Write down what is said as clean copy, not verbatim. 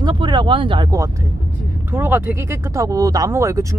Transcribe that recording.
싱가포르라고 하는지 알 것 같아. 그치? 도로가 되게 깨끗하고 나무가 이렇게.